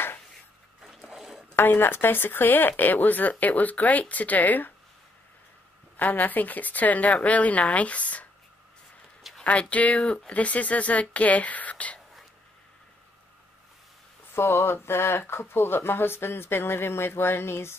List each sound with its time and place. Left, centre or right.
0.8 s a sound: centre
1.5 s speech: left
5.9 s speech: left
9.4 s speech: left
14.4 s speech: left